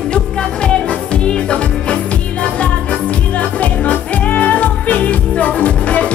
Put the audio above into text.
Nunca percido che si la.